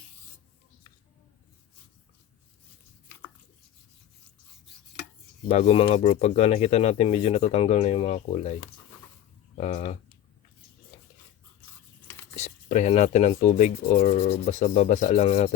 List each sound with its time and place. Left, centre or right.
5.5 s speech: left
9.6 s speech: left
12.4 s speech: left